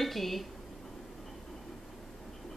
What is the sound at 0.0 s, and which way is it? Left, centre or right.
Speech, centre.